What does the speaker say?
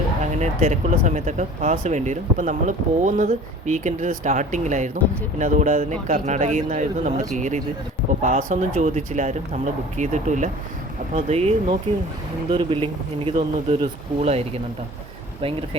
അങ്ങനെ തിരക്കുള്ള സമയത്തൊക്കെ പാസ് വേണ്ടി വരും. അപ്പോൾ നമ്മൾ പോകുന്നത് വീക്കെൻഡിന്റെ സ്റ്റാർട്ടിങ്ങിലായിരുന്നു. പിന്നെ അതുകൂടാതെ തന്നെ കർണാടകയിൽ നിന്നായിരുന്നു നമ്മൾ കയറിയത്. അപ്പോൾ പാസ്സൊന്നും ചോദിച്ചില്ല ആരും, നമ്മൾ ബുക്ക് ചെയ്തിട്ടുമില്ല. അപ്പോൾ അതേ നോക്കി എന്തൊരു ബിൽഡിങ്, എനിക്ക് തോന്നുന്നത് ഇതൊരു സ്കൂളായിരിക്കണം കേട്ടോ. ഭയങ്കര.